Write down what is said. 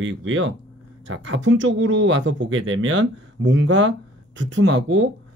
보이고요. 자, 가품 쪽으로 와서 보게 되면 뭔가 두툼하고